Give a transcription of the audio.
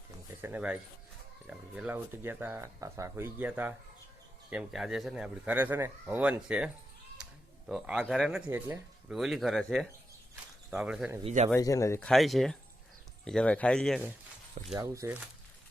કેમ કે છે ને ભાઈ, આપણે વહેલા ઉઠી ગયા હતા, પાછા હોઈ ગયા હતા. કેમ કે આજે છે ને આપણી ઘરે છે ને હવન છે, તો આ ઘરે નથી એટલે આપણી ઓલી ઘરે છે. તો આપણે છે ને બીજા ભાઈ છે ને જે ખાય છે, બીજા ભાઈ ખાઈ લે ને પછી જવું છે.